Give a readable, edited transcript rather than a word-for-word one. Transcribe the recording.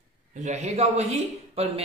रहेगा वही, पर।